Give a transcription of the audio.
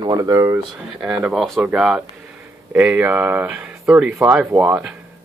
One of those, and I've also got a 35 watt.